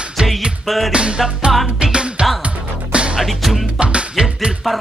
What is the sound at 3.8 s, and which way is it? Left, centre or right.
Music, right.